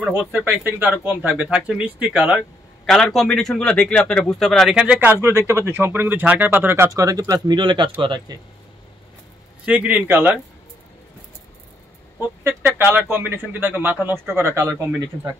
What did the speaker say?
Wholesale প্রাইসটা কিন্তু আরো কম থাকবে। থাকছে মিষ্টি colour, colour combination গুলো দেখলে আপনারা বুঝতে পারবেন। আর এখানে যে কাজগুলো দেখতে পাচ্ছেন সম্পূর্ণ কিন্তু ঝাড়খান্ড পাথরের কাজ করা থাকছে, প্লাস মিডলে কাজ করা থাকছে। Sea green colour, প্রত্যেকটা কালার কম্বিনেশন কিন্তু একদম মাথা নষ্ট করা কালার কম্বিনেশন থাকছে।